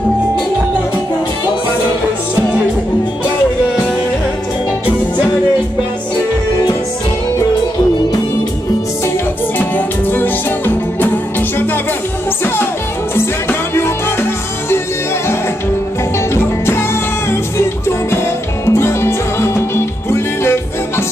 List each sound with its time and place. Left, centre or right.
9.6 s music: left
13.1 s music: left
17.3 s music: left